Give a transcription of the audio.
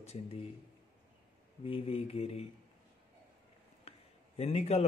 వచ్చింది? వివి గిరి. ఎన్నికల.